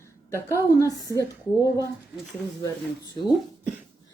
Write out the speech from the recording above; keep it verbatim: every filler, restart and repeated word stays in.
Така у нас святкова, ось розверну цю.